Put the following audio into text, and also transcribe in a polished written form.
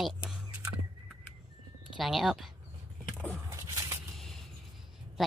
You can hang it up.